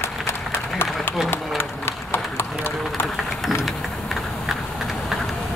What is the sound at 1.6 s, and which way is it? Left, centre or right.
Run, left.